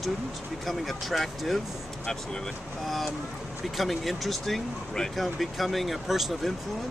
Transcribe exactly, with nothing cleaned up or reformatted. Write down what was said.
Student, becoming attractive, Absolutely. Um, becoming interesting, Right. become, becoming a person of influence.